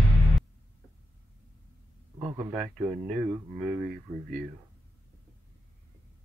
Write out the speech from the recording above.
Welcome back to a new movie review.